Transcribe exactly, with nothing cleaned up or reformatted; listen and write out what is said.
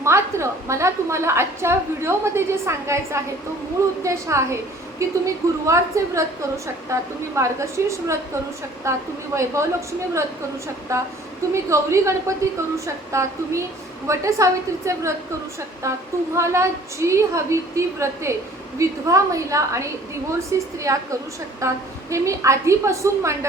मात्र मला तुम्हाला आजच्या व्हिडिओमध्ये जे सांगायचं आहे तो मूळ उद्देश हा आहे की तुम्ही गुरुवारचे व्रत करू शकता, तुम्ही मार्गशीर्ष व्रत करू शकता, तुम्ही वैभवलक्ष्मी व्रत करू शकता, तुम्ही गौरी गणपती करू शकता, तुम्ही वटसावित्रीचे व्रत करू शकता. तुम्हाला जी हवी ती व्रते विधवा महिला आणि डिव्होर्सी स्त्रिया करू शकतात. हे मी आधीपासून मांडत.